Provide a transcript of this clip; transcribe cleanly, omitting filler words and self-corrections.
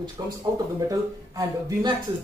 Which comes out of the metal, and Vmax is